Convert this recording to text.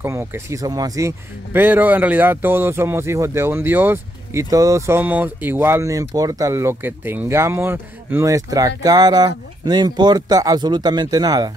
Como que sí somos así, pero en realidad todos somos hijos de un Dios y todos somos igual, no importa lo que tengamos, nuestra cara, no importa absolutamente nada.